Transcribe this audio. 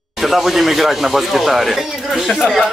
Когда будем играть на бас-гитаре?